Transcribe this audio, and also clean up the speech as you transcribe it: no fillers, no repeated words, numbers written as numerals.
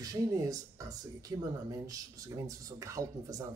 געשען איז אז ס'איז געקומען א מענטש וואס איז געווען וואס האט געהאלטן פון זיין.